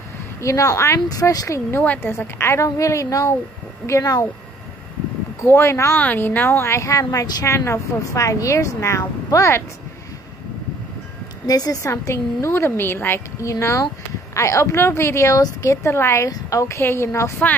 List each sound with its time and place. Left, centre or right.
0.4 s a woman's voice: left
1.0 s speech: left
1.7 s a woman's voice: left
5.4 s a woman's voice: left
5.9 s a woman's voice: left
11.4 s a woman's voice: left
13.4 s a woman's voice: left
16.3 s a woman's voice: left